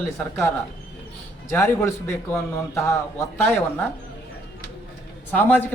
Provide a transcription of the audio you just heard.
ಸರ್ಕಾರ ಜಾರಿಗೊಳಿಸಬೇಕು ಅನ್ನುವಂತಹ ಒತ್ತಾಯವನ್ನು ಸಾಮಾಜಿಕ.